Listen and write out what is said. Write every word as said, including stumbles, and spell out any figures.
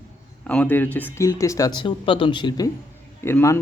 আমাদের যে skill test আছে উৎপাদন শিল্পে, এর মান।